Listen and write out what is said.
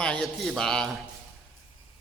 มาเฮ็ดที่บา